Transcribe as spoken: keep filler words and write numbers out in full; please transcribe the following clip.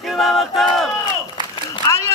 熊本。